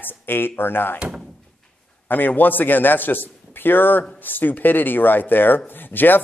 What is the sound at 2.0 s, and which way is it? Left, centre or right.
A man's voice, left.